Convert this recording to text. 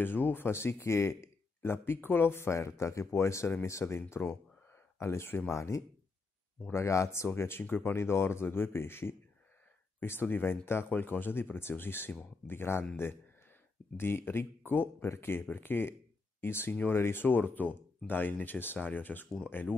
Gesù fa sì che la piccola offerta che può essere messa dentro alle sue mani, un ragazzo che ha 5 pani d'orzo e 2 pesci, questo diventa qualcosa di preziosissimo, di grande, di ricco. Perché? Perché il Signore risorto dà il necessario a ciascuno, è Lui.